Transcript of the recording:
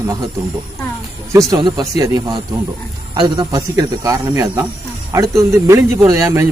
அதிகமாக தூண்டும். சிஸ்டம் வந்து பசி அதிகமாக தூண்டும். அதுக்கு தான் பசிக்கிறதுக்கு காரணமே அதுதான். அடுத்து வந்து மெலிஞ்சு போகிறது. ஏன் மெலிஞ்சு?